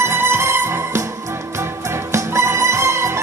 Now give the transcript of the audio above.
(no speech)